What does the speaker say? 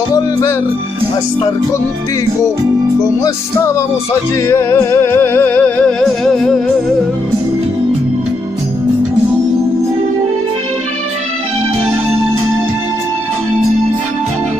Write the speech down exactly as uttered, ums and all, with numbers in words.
Volver a estar contigo como estábamos ayer.